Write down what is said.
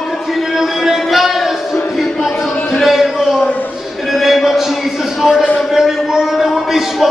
Continue to lead and guide us to people today, Lord. In the name of Jesus, Lord, that the very word that will be spoken.